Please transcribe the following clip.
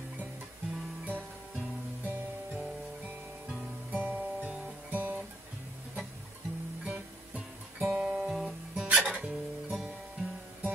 (no speech)